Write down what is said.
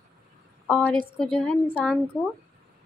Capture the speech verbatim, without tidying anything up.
और इसको जो है निशान को।